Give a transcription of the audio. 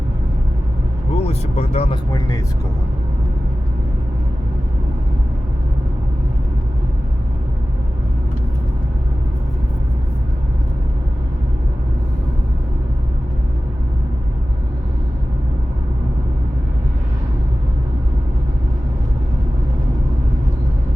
Вулицю Богдана Хмельницького.